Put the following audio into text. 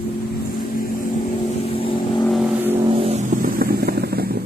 (no speech)